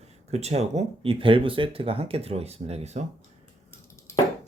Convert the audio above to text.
교체하고 이 밸브 세트가 함께 들어 있습니다. 그래서.